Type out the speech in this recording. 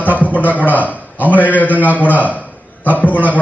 తప్పకుండా కూడా అమలు అయ్యే విధంగా కూడా తప్పకుండా.